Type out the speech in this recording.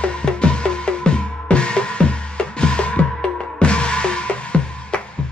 (no speech)